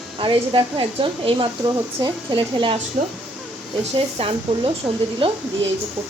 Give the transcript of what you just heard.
আর এই যে দেখো একজন এইমাত্র হচ্ছে খেলে ঠেলে আসলো, এসে স্নান করলো, সন্ধে দিল, দিয়ে এই যে।